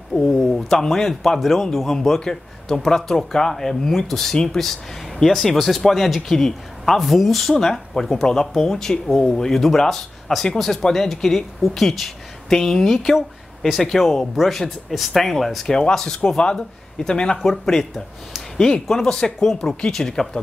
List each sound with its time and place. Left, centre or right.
0.3 s a sound: centre
0.6 s speech: centre
7.5 s speech: centre